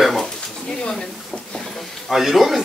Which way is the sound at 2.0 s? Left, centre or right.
Centre.